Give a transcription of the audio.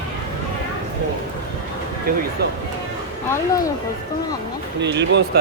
계속 있어. 아, 할로윈 벌써 끝났네. 근데 일본 스타일.